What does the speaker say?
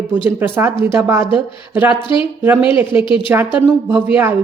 ભોજન પ્રસાદ લીધા બાદ રાત્રે રમેલ એટલે કે જાતરનું ભવ્ય આયોજન.